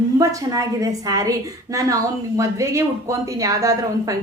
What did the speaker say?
ತುಂಬ ಚೆನ್ನಾಗಿದೆ ಸ್ಯಾರಿ. ನಾನು ಅವ್ನ ಮದುವೆಗೆ ಉಟ್ಕೊತೀನಿ ಯಾವುದಾದ್ರೂ ಒಂದು.